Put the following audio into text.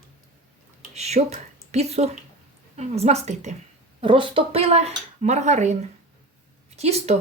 щоб піцу змастити. Розтопила маргарин. В тісто.